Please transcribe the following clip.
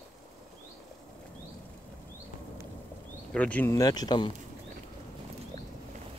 Rodzinne, czy tam.